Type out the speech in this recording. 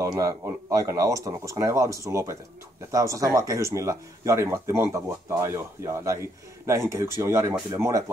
On aikanaan ostanut, koska näin valmistus on lopetettu. Ja tämä on se sama kehys, millä Jari-Matti monta vuotta ajoi, ja näihin kehyksiin on Jari-Matille monet.